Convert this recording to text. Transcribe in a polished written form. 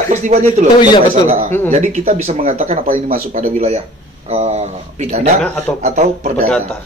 Peristiwanya itu loh. Oh iya, betul. Jadi kita bisa mengatakan apa ini masuk pada wilayah pidana atau perdata.